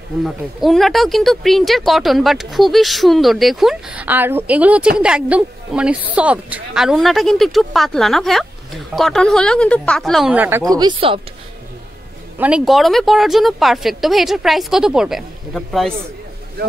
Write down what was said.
ওড়নাটাও কিন্তু প্রিন্টের cotton, but খুবই সুন্দর দেখুন। আর এগুলো হচ্ছে কিন্তু একদম মানে সফট, আর ওড়নাটা কিন্তু একটু পাতলা না ভাইয়া? কটন হলেও কিন্তু পাতলা ওড়নাটা, খুবই সফট, মানে গরমে পরার জন্য পারফেক্ট। তো ভাই এটার প্রাইস কত পড়বে? এটা প্রাইস।